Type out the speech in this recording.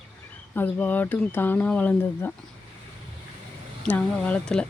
அது பாட்டுக்கு தானாக வளர்ந்தது தான், நாங்கள் வளர்த்தல.